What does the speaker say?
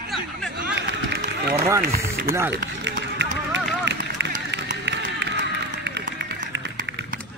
4 runs Bilal.